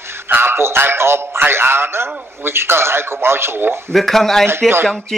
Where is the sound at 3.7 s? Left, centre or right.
Centre.